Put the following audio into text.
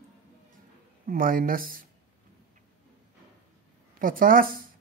-50।